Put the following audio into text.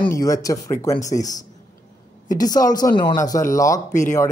UHF frequencies. It is also known as a log periodic.